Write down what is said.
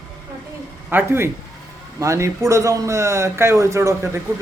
आठवी. आणि पुढं जाऊन काय व्हायचं डोक्यात आहे? कुठल्या?